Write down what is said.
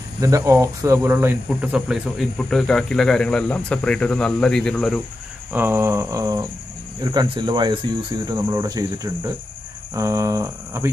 ഇതിന്റെ ഓക്സ് അതുപോലുള്ള input സപ്ലൈസും input ബാക്കിയുള്ള കാര്യങ്ങളെല്ലാം സെപ്പറേറ്റ് ഒരു നല്ല രീതിയിലുള്ളൊരു concealed wires use ചെയ്തിട്ട് നമ്മളിവിടെ ചെയ്തിട്ടുണ്ട്. അപ്പോൾ.